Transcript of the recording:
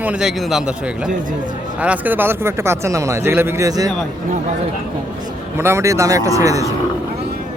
অনুযায়ী কিন্তু দাম দর্শক এগুলো। জি জি জি। আর আজকে তো বাজার খুব একটা পাচ্ছেন না মনে হয়, যেগুলো বিক্রি হয়েছে। না, বাজার একটু কম। মোটামুটি দামে একটা ছেড়ে দিয়েছে।